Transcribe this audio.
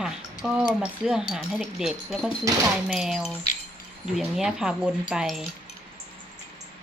ก็มาซื้ออาหารให้เด็กๆ แล้วก็ซื้อทรายแมว อยู่อย่างเงี้ยค่ะวนไป